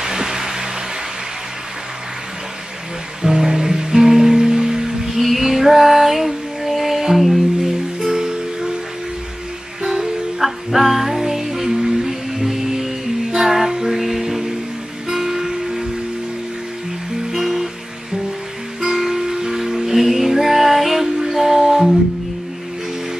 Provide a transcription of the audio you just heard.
Here I am waiting, abide in me, I pray. Here I am longing.